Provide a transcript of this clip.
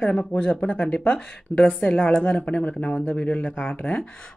கிழமை பூஜை அப்போ நான் கண்டிப்பாக ட்ரெஸ் எல்லாம் அலங்காரம் பண்ணி உங்களுக்கு நான் வந்து வீடியோவில் காட்டுறேன்.